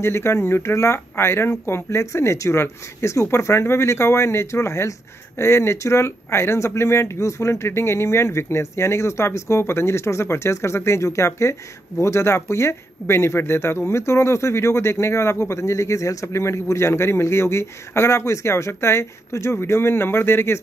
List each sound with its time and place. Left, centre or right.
0.0 s speech: left